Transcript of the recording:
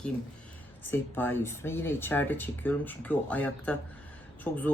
Sehpayı üstüme. Yine içeride çekiyorum çünkü o ayakta çok zor.